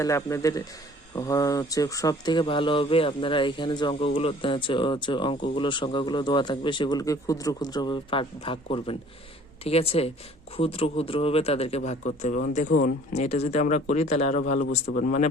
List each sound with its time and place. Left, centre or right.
0.0 s a man's voice: centre; by 15.3 s left